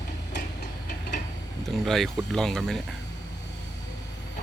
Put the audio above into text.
ต้องไล่ขุดร่องกันไหมเนี่ย